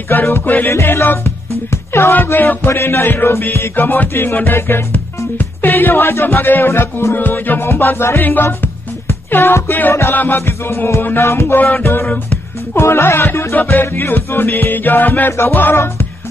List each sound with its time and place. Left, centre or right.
0.1 s music: left
0.5 s music: left
0.7 s music: left
1.7 s speech: left
2.2 s music: left
3.7 s music: left
7.2 s music: left